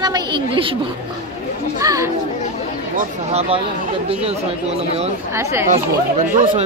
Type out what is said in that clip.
Na may English book. Sa haba niyan, hanggang doon yun, sa may punong yun. Asan? Tapos, hanggang doon sa may